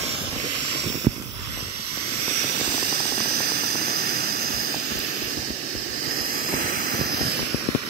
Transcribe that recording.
(no speech)